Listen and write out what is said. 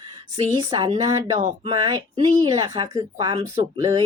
สีสันนะดอกไม้นี่แหละค่ะคือความสุขเลย